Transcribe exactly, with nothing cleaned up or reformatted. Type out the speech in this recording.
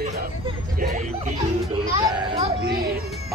Yankee Doodle dandy.